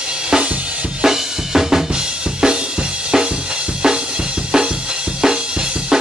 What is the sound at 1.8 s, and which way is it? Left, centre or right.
Music, right.